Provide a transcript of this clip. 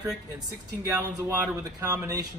And 16 gallons of water with a combination.